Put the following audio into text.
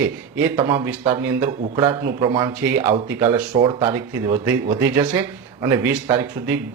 એ તમામ વિસ્તારની અંદર ઉકળાટનું પ્રમાણ છે એ આવતીકાલે 16 તારીખથી વધી જશે અને 20 તારીખ સુધી.